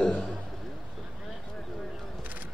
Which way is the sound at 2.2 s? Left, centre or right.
Right.